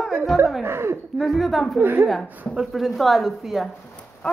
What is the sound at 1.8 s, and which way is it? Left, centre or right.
Speech, right.